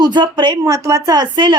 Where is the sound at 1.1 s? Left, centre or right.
Right.